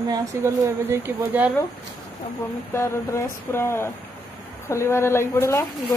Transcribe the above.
ଆମେ ଆସିଗଲୁ ଏବେ ଯାଇକି ବଜାରରୁ। ଆଉ ବମିକ ତାର ଡ୍ରେସ୍ ପୁରା ଖୋଲିବାରେ ଲାଗି ପଡ଼ିଲା।